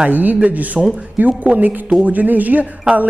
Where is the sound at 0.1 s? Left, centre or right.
Right.